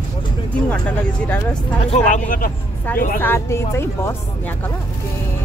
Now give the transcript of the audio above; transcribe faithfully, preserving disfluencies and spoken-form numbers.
तिन घन्टा लगे जिरा र साढे सात साढे सात चाहिँ बस न्याकल।